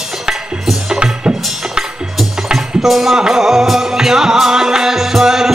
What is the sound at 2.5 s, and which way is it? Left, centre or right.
Music, centre.